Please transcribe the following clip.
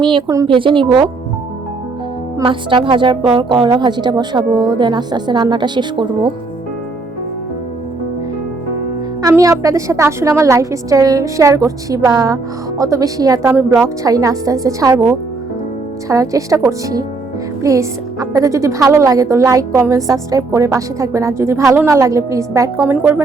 আমি এখন ভেজে নিব। মাছটা ভাজার পর করলা ভাজিটা বসাবো, দেন আস্তে আস্তে রান্নাটা শেষ করব। আমি আপনাদের সাথে আসলে আমার life style share করছি, বা অত বেশি এত আমি ব্লগ ছাড়ি না, আস্তে আস্তে ছাড়ার চেষ্টা করছি। প্লিজ আপনাদের যদি ভালো লাগে তো like, comment, subscribe করে পাশে থাকবেন। আর যদি ভালো না লাগলে please bad comment করবেন।